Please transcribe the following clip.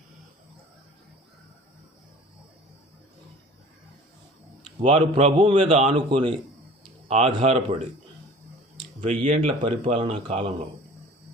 వారు ప్రభువు మీద ఆనుకొని ఆధారపడి వెయ్యేండ్ల పరిపాలనా కాలంలో.